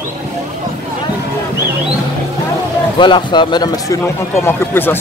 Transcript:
Vwala, medam, mesye, nou ankò make prezans.